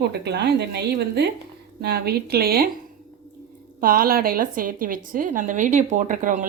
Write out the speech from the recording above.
போட்டுக்கலாம். இந்த நெய் வந்து நான் வீட்டிலையே பாலாடையில் சேர்த்து வச்சு நான் அந்த வீடியோ போட்டிருக்கிறவங்களுக்கு.